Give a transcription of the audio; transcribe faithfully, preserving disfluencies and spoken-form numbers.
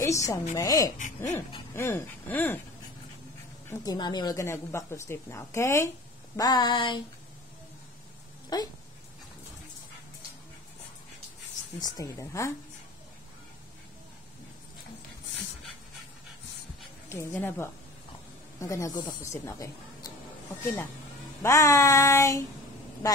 Isame. Mm, mm, mm. Okay, mommy, we're gonna go back to sleep now, okay? Bye. Ay. Stay there, huh? Okay, I'm gonna go. I'm gonna go back to sleep now, okay? Okay na. Bye!